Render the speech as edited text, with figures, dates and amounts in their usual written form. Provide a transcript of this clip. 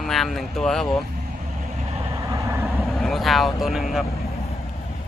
งามๆหนึ่งตัวครับผม หนูเทาตัวหนึ่งครับ